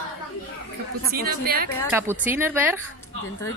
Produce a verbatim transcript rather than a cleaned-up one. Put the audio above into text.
Kapuzinerberg. Kapuzinerberg. Den dritten.